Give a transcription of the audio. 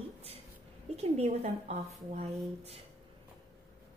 It can be with an off-white.